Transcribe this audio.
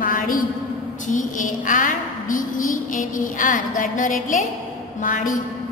માળી. GARDENER, gardener એટલે માળી.